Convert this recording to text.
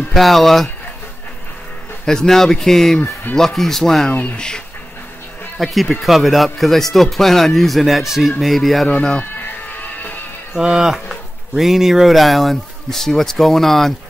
Impala has now became Lucky's Lounge. I keep it covered up because I still plan on using that seat maybe. I don't know. Rainy Rhode Island. You see what's going on.